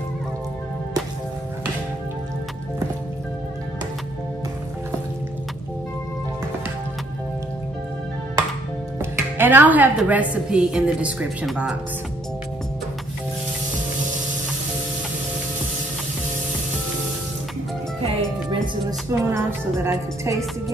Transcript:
And I'll have the recipe in the description box. Okay, rinsing the spoon off so that I could taste again.